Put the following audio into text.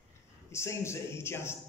It seems that he just